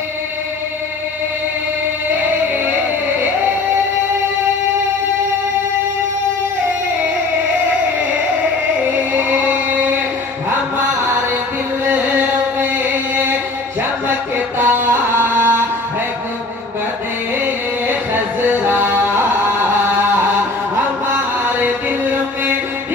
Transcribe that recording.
हमारे दिल में चमकता है गुंबदे खज़रा, हमारे दिल में।